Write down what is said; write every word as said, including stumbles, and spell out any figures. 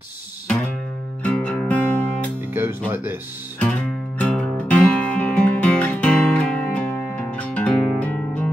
It goes like this.